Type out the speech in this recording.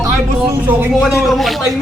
Ay, Boss Lucio, kumuha dito, pantay.